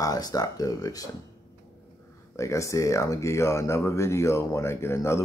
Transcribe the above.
I stopped the eviction. Like I said, I'm gonna give y'all another video when I get another.